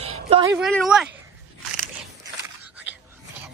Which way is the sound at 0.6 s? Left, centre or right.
Centre.